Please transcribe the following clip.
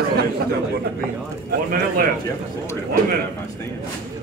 1 minute left. 1 minute.